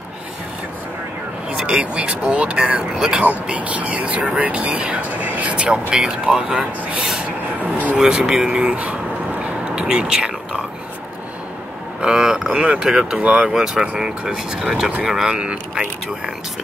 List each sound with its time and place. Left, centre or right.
1.7 s speech: centre
9.4 s a sound: centre
12.0 s speech: centre
13.2 s speech: right
13.5 s speech: centre